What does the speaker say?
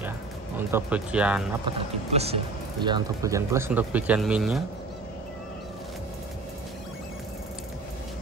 Ya, untuk bagian apa tadi, plus ya. Ya, untuk bagian plus, untuk bagian minnya.